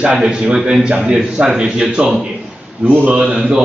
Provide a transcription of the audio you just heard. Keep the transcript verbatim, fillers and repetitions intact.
下学期会跟你讲这些下学期的重点，如何能够。